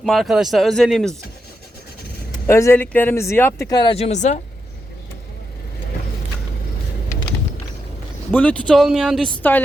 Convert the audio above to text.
Arkadaşlar, özelliklerimizi yaptık aracımıza. Bluetooth olmayan düz style.